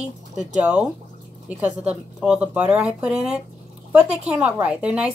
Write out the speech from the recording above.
The dough because of all the butter I put in it, but they came out right. They're nice.